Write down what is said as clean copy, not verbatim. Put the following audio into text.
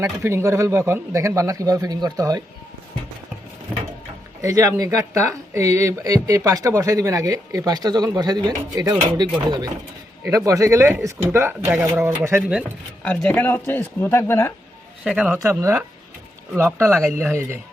বার্নারটা fitting করে ফেলবো এখন। দেখেন বার্নার কীভাবে ফিটিং করতে হয়। এই যে আপনি গাঁটটা এই এই এই পাশটা বসাই দিবেন আগে। এই পাশটা যখন বসাই দিবেন এটা অটোমেটিক বসে যাবে। এটা বসে গেলে স্ক্রুটা জায়গা বরাবর বসাই দিবেন। আর যেখানে হচ্ছে স্ক্রু থাকবে না সেখানে হচ্ছে আপনারা লকটা লাগাই দিলে হয়ে যায়।